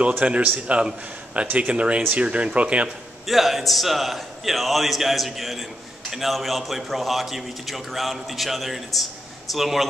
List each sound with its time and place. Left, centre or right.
0.2 s a man's voice: right
3.3 s a man's voice: centre